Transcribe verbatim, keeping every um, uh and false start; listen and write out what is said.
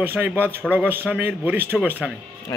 গোস্বামীপাদ ষড় গোস্বামীর বরিষ্ঠ গোস্বামী।